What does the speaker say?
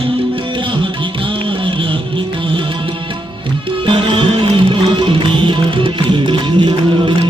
Radhika Radhika Narayan Vasudev Shri Krishna.